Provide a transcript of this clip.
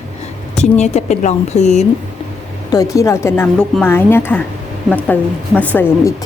ชิ้นนี้จะเป็นรองพื้น โดยที่เราจะนำลูกไม้เนี่ยค่ะ มาเติมมาเสริมอีก